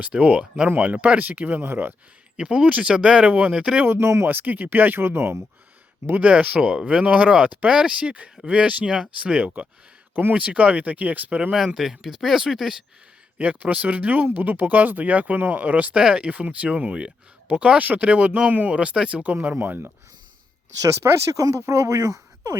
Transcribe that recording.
О, нормально, персик і виноград. І получиться дерево не три в одному, а скільки, п'ять в одному. Буде що? Виноград, персик, вишня, сливка. Кому цікаві такі експерименти, підписуйтесь. Як просвердлю, буду показувати, як воно росте і функціонує. Поки що три в одному росте цілком нормально. Ще з персиком попробую. Ну,